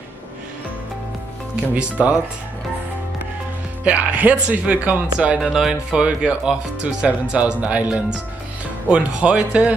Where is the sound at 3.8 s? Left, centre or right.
Right.